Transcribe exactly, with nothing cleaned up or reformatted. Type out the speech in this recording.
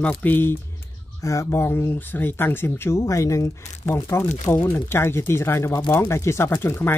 មកពីបងស្រីតាំងសៀមជូ ហើយនិងបងប្រុសនិងកូននិងចៅជាទីស្រឡាញ់របស់បង ដែលជាសប្បុរសជនខ្មែរ។